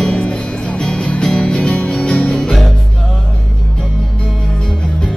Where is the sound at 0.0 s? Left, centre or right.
Left.